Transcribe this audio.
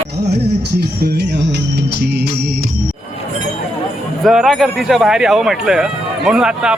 काळाची कळांची. जरा गर्दीच्या बाहेर यावं म्हटलं म्हणून आता.